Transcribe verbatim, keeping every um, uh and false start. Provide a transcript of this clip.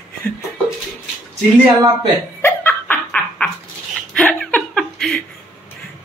Chilli ಅಲ್ಲಪ್ಪೆ.